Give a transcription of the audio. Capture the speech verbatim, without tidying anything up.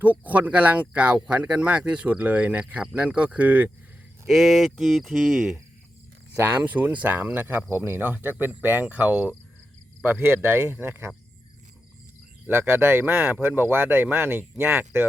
ทุกคนกำลังกล่าวขวัญกันมากที่สุดเลยนะครับ นั่นก็คือ เอ จี ที สามศูนย์สาม นะครับผมนี่เนาะจะเป็นแปลงเขา ประเภทใดนะครับ แล้วก็ได้มาเพิ่นบอกว่าได้มานี่ยากเติบ